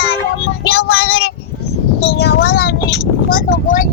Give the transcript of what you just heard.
Biya wala.